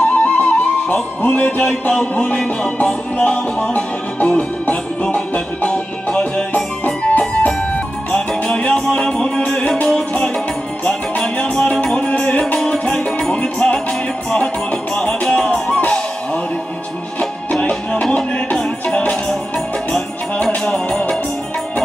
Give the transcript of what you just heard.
সব ভুলে যাই তাও ভুলি না বাংলা মায়ের গোল, একদম একদম বাজাই। গান গাই আমার মন রে বোঝাই, গান গাই আমার মন রে বোঝাই, মন থাকে পাগল পাড়া। আর কিছু চাই না মনে গান ছাড়া, গান ছাড়া।